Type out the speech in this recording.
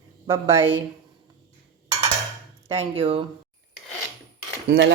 Bye, thank you. ഇന്നലെ.